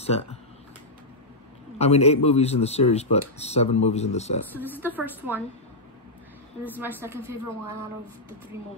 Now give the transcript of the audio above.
Set. I mean, 8 movies in the series, but 7 movies in the set. So this is the first one. And this is my second favorite one out of the 3 movies.